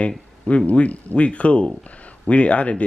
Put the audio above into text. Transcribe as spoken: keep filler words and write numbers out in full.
We we we cool. We I done did.